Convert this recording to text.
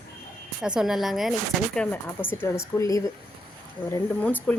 நான் சொன்னலாங்க, இன்றைக்கி சனிக்கிழமை, ஆப்போசிட்டில் ஸ்கூல் லீவு. ஒரு 2-3 ஸ்கூல்.